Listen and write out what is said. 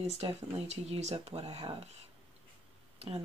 Is definitely to use up what I have. And